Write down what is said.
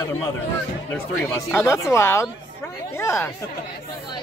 Other mother. There's three of us. Oh, that's allowed. Yeah.